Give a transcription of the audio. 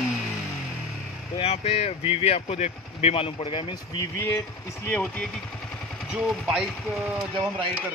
तो यहाँ पे VVA आपको देख भी मालूम पड़ गया। मीन्स VVA इसलिए होती है कि जो बाइक जब हम राइड करते